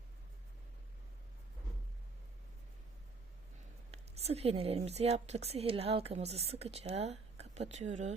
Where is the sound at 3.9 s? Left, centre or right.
Right.